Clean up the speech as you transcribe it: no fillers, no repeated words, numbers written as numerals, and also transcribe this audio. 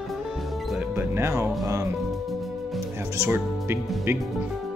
But now I have to sort big, big.